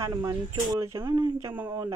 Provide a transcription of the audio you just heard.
Apartment ជួលអញ្ចឹងណាអញ្ចឹងបងអូន។